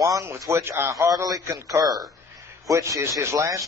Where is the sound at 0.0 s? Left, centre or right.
Right.